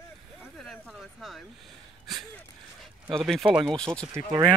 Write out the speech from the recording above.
I hope they don't follow us home. Oh, they've been following all sorts of people around.